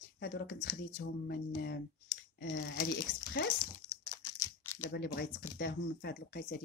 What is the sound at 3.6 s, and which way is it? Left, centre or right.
Crumpling, centre.